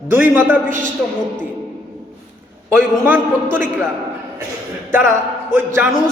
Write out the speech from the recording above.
দুই মাথা বিশিষ্ট মূর্তি। ওই রোমান পৌত্তলিকরা তারা ওই জানুস।